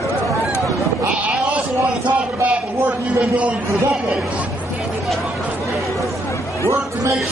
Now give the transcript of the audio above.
I also want to talk about the work you've been doing for decades. Work to make